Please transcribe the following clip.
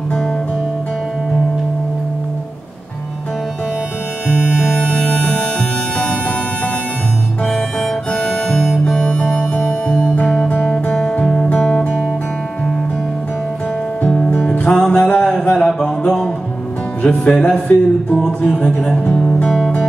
Le crâne à l'air à l'abandon, je fais la file pour du regret.